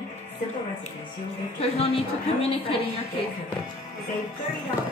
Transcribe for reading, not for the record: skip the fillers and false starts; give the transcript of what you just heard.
Simple recipes you'll live There's no need to communicate in your case. Save $30.